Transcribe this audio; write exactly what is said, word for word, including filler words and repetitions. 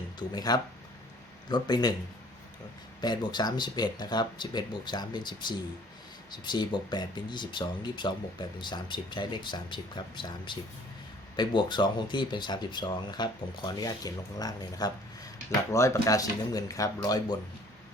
ถูกไหมครับ ลดไป หนึ่ง แปดบวกสามเป็นสิบเอ็ดนะครับ สิบเอ็ดบวกสามเป็น สิบสี่ สิบสี่บวกแปดเป็น ยี่สิบสอง ยี่สิบสองบวกแปดเป็น สามสิบ ใช้เลข สามสิบ ครับ สามสิบ ไปบวก สอง คงที่เป็น สามสิบสอง นะครับ ผมขออนุญาตเขียนลงข้างล่างเลยนะครับ หลักร้อยปากกาสีน้ำเงินครับร้อยบน